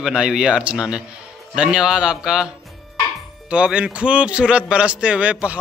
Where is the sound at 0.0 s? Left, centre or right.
Centre.